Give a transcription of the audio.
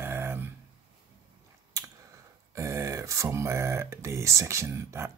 from the section that